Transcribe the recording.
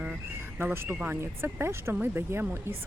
налаштуванні. Це те, що ми даємо із